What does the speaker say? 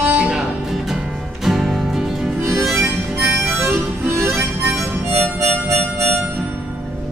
Y nada.